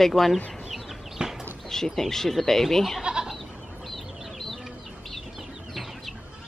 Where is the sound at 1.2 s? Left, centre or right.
Right.